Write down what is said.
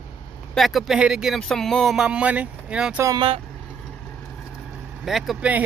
Back up in here to get him some more of my money. You know what I'm talking about? Back up in here.